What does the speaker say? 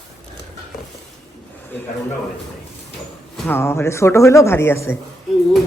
হ্যাঁ, ছোট হইলেও ভারী আছে।